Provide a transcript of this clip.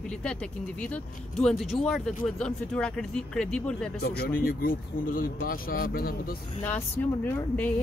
Kredibilitet tek individët, duhen dëgjuar dhe duhet dhënë fytyra kredibël dhe e besueshme. Do krijoni një grup kundër zotit Basha brenda PD-së? Në asnjë mënyrë ne.